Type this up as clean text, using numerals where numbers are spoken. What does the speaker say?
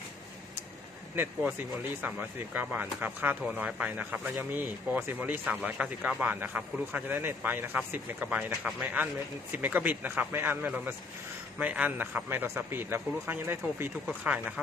เน็ตโปรซิมโอลี่349 บาทนะครับ ค่าโทรน้อยไปนะครับ แล้วยังมีโปรซิมโอลี่399 บาทนะครับ คุณลูกค้าจะได้เน็ตไปนะครับ 10 เมกะไบต์นะครับ ไม่อั้น10 เมกะบิตนะครับ ไม่อั้นไม่ลดไม่อั้นนะครับ ไม่ลด speed แล้วคุณลูกค้ายังได้โทรฟรีทุกเครือข่ายนะครับ